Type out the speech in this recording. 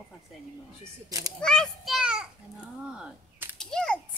Faster anymore. Should sit the other end. Faster! Cannot. Look.